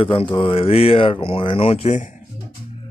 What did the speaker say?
Tanto de día como de noche.